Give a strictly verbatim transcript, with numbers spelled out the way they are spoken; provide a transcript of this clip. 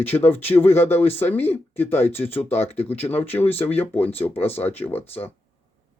Чи навчи вигадали самі китайці цю тактику, чи навчилися в японців просачуватися?